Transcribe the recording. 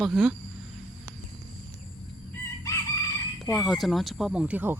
บ่หือ เพราะว่าเขาจะนอนเฉพาะหม่องที่เขา